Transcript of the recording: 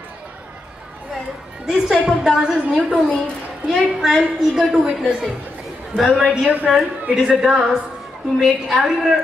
Well, this type of dance is new to me, yet I am eager to witness it. Well, my dear friend, it is a dance to make everyone.